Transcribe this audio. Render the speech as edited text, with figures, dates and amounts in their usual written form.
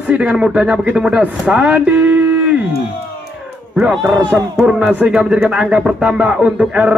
Dengan mudahnya, begitu mudah Sandi. Bloker sempurna sehingga menjadikan angka bertambah untuk R.